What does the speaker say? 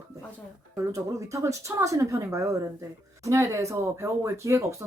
네. 맞아요. 결론적으로 위탁을 추천하시는 편인가요? 이랬는데 분야에 대해서 배워볼 기회가 없었.